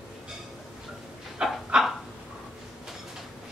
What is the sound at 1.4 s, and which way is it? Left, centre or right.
Dog, centre.